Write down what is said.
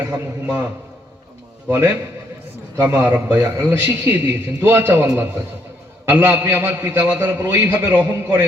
হামহুমা বলেন কামা রব্বায়া। আল্লাহ শিখিয়ে দিয়েছেন, দোয়া চাও আল্লাহর কাছে, আল্লাহ আপনি আমার পিতামাতার উপর ওইভাবে রহম করেন।